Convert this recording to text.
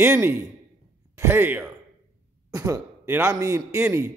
Any pair, and I mean any